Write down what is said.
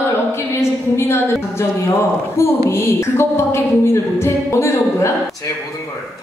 얻기 위해서 고민하는 감정이요. 호흡이 그것밖에 고민을 못해? 어느 정도야? 제 모든 걸.